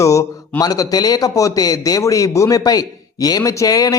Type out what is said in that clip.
మనకు తెలియకపోతే దేవుడు ఈ భూమిపై ఏమి చేయని.